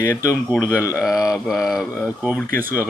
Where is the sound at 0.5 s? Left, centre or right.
Centre.